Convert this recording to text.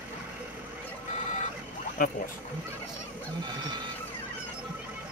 Of course. Of course.